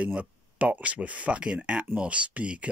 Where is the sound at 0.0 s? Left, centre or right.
Right.